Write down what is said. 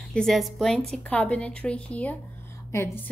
This has plenty cabinetry here. And this